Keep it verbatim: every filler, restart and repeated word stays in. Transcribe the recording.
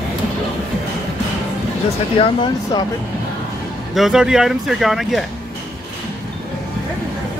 Just hit the on button to stop it. Those are the items you're gonna get.